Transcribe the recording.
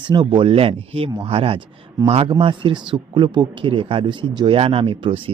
কৃষ্ণ বললেন, হে মহারাজ, মাঘ মাসের শুক্লপক্ষের একাদশী জয়া নামে প্রসিদ্ধ।